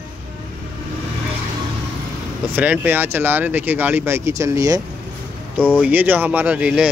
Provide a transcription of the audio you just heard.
तो फ्रंट पे यहाँ चला रहे हैं, देखिए गाड़ी बाइक ही चल रही है। तो ये जो हमारा रिले।